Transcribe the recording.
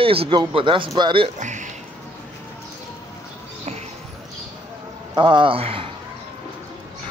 Days ago, but that's about it.